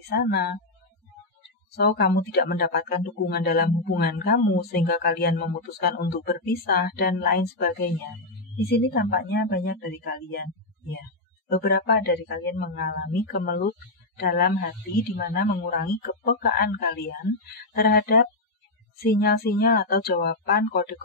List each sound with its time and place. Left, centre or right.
0.1 s speech: left
1.9 s speech: left